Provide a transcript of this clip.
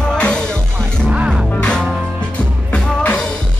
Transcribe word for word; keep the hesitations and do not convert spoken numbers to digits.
Right here, oh my God.